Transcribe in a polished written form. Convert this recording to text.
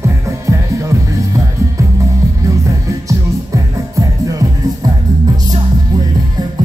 And Academy's back. News and the chills and Academy's back. Shockwave.